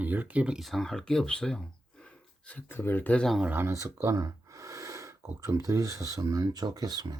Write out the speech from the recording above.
10개 이상 할 게 없어요. 섹터별 대장을 하는 습관을 꼭 좀 들이셨으면 좋겠습니다.